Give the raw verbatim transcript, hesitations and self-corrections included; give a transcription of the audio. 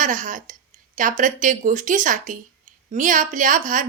आहात. त्या प्रत्येक गोष्टीसाठी मी आपले आभार.